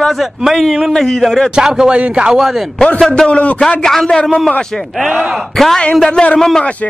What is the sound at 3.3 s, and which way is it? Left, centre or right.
Speech, left.